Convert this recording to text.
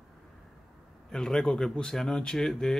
El récord que puse anoche de